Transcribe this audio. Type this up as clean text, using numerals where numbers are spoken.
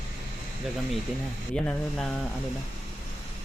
Gagamitin na. Yan na ano na.